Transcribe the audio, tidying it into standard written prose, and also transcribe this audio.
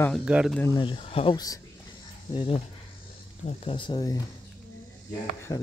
Gardener House era la casa de.